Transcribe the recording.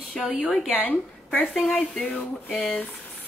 Show you again. First thing I do is